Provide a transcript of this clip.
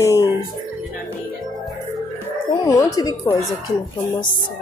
Tem um monte de coisa aqui na promoção.